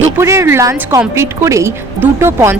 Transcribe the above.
দুপুরের lunch complete করেই 2:50।